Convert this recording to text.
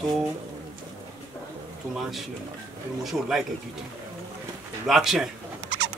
Tó máa ń ṣe torí mo ṣò like gidi pẹ̀lú action.